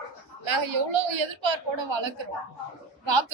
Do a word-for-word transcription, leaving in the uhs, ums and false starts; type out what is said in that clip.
நாங்க எவ்வளவு எதிர்பார்ப்போட வளர்க்குறோம். ராத்து.